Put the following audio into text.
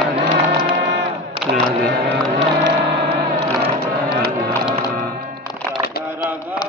Radha Radha Radha.